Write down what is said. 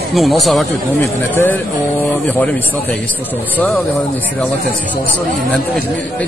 Noen av oss har vært ute noen vinternetter, og vi har en viss strategisk forståelse, og vi har en viss realitetsforståelse, og vi innhenter veldig,